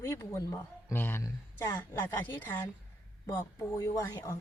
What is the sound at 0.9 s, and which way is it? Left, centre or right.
A woman's voice, left.